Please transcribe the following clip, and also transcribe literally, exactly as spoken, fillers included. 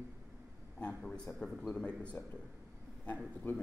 AMPA receptor, of a glutamate receptor. The glutamate.